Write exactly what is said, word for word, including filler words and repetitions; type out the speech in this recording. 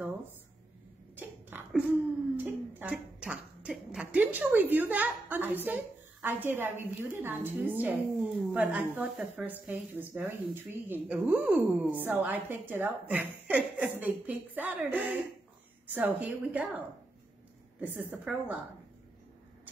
Tick tock, tick tock. Tick tock, tick tock. Didn't you review that on Tuesday? I did. I did. I reviewed it on Tuesday, but I thought the first page was very intriguing. Ooh. So I picked it up for Sneak Peek Saturday. So here we go. This is the prologue.